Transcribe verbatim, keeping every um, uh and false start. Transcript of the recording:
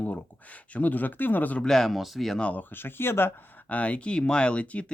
Року, що ми дуже активно розробляємо свій аналог шахеда, а, який має летіти.